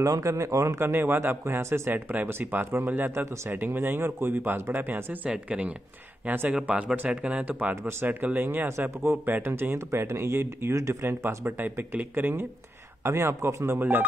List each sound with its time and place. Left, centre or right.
0.0 s speech: right
6.5 s speech: centre
7.7 s speech: right
8.1 s speech: right
11.1 s speech: right
13.0 s speech: right